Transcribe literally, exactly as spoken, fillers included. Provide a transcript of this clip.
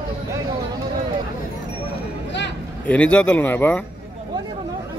ఎన్ని జాతలు ఉన్నాయి బా?